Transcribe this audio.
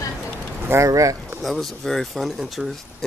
All right, that was a very fun,